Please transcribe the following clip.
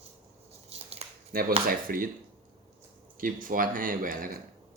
นายพลไซฟรีด กิฟฟอร์ดให้แหวนแล้วกัน